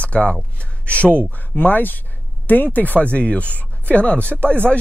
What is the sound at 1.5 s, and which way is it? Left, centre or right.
Speech, left.